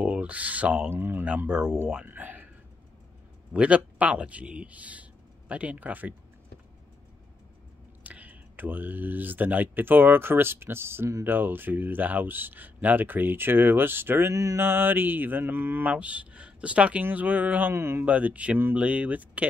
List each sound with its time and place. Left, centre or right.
0.0 s speech: centre
1.5 s speech: centre
2.0 s a sound: right
3.5 s speech: centre
8.0 s speech: right
14.3 s mantra: right
14.6 s speech: right
17.7 s speech: right
18.0 s speech: right